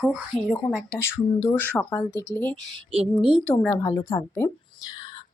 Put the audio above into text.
এরকম একটা সুন্দর সকাল দেখলে এমনিই তোমরা ভালো থাকবে।